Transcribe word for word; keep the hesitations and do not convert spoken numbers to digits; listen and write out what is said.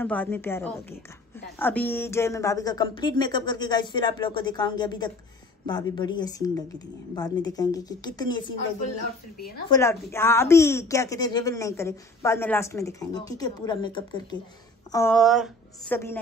बाद में प्यारा लगेगा। अभी जो है मैं भाभी का कंप्लीट मेकअप करके गाइस फिर आप लोग को दिखाऊंगी। अभी तक भाभी बड़ी हसीन लग रही है, बाद में दिखाएंगे कि कितनी हसीन लग रही है। फुल आउटफिट भी है ना? फुल आउटफिट हाँ, अभी क्या कहते हैं रिवील नहीं करें, बाद में लास्ट में दिखाएंगे, ठीक है, पूरा मेकअप करके। और सभी।